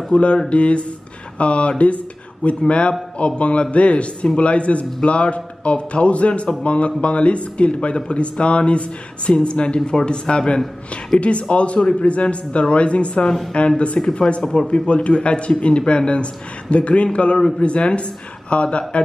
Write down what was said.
Circular disc with map of Bangladesh symbolizes blood of thousands of Bangalis killed by the Pakistanis since 1947. It is also represents the rising sun and the sacrifice of our people to achieve independence. The green color represents the